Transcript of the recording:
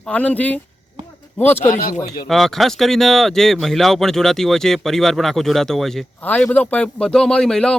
આનંદથી મોજ કરીશું હોય. ખાસ કરીને જે મહિલાઓ પણ જોડાતી હોય છે, પરિવાર પણ આખો જોડાતો હોય છે. હા, એ બધો અમારી મહિલાઓ.